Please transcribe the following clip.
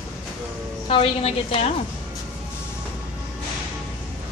How are you going to get down?